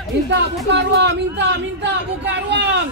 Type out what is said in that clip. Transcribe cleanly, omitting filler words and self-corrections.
Minta buka ruang, minta buka ruang.